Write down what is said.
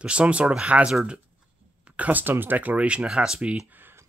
There's some sort of hazard customs declaration that has to be.